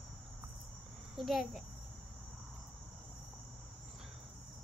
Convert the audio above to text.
He does it.